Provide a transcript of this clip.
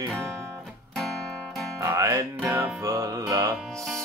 I never lost.